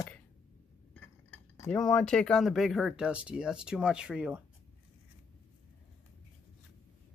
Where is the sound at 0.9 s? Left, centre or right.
Centre.